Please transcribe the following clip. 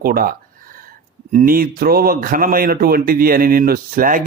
కూడా నీ త్రోవ ఘనమైనటువంటిది అని నిన్ను.